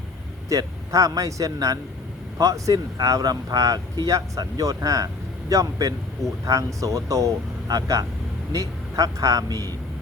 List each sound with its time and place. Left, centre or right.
0.4 s speech: right